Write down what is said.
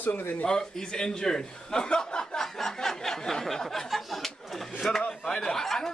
Oh, he's injured. Shut up, fight him. I don't.